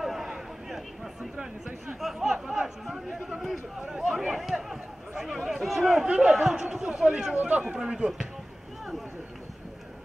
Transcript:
Центральный защитник идет подачу. Почему убирать? Да лучше тут свалить, он атаку проведет.